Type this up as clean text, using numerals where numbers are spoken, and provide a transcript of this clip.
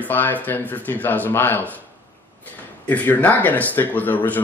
5, 10, 15,000 miles. If you're not going to stick with the original